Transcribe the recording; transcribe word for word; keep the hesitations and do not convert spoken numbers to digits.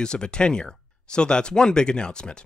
Use of a tenure. So that's one big announcement.